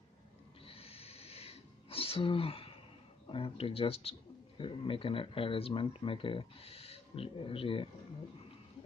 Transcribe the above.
So I have to just make an arrangement, make a.